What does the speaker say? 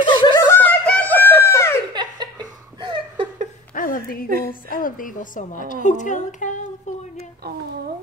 I love the Eagles. I love the Eagles so much. Aww. Hotel California. Aww.